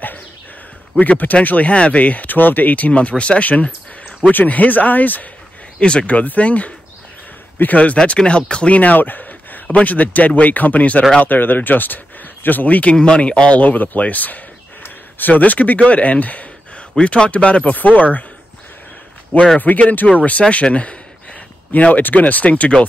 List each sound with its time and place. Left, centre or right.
0.9 s speech: left
5.8 s speech: left
8.0 s a man's voice: centre
13.0 s speech: left
13.6 s speech: left
16.9 s speech: centre
19.6 s speech: left